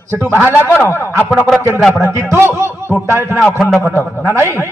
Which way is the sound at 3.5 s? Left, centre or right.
Centre.